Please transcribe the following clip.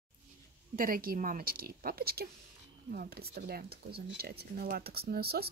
Дорогие мамочки и папочки, мы вам представляем такую замечательную латексную соску.